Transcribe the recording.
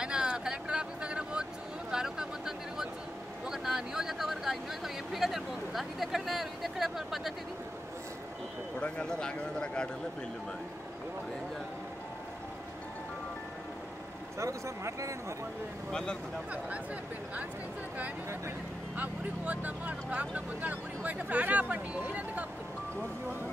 ఆయన collector office దగ్గర పోవచ్చు, తాలూకా మొత్తం తిరగవచ్చు. ఒక నా నియోజకవర్గ ఎంపీగా నేను పోతుందా? ఇది ఎక్కడ పద్ధతి ఇది? కొడంగల్లో రాఘవేంద్ర గార్డెన్లో పెళ్ళి ఉన్నది. సార్ ఒకసారి మాట్లాడండి మరి. ఆ ఊరికి పోద్దాము, ఆడ ప్రాబ్లం ఉంది, ఆడ ఊరికి పోయేటప్పుడు ఆడ ఆపండి, ఈడెందుకు ఆపుతున్నారు?